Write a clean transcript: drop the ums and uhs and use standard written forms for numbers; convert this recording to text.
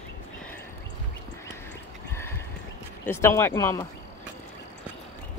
Just don't whack mama.